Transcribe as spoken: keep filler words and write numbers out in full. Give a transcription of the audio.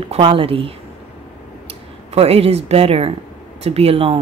Quality, for it is better to be alone.